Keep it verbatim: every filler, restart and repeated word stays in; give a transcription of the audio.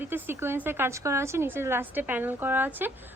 সিকোয়েন্সের কাজ করা আছে, নিচের লাস্টে প্যানেল করা আছে।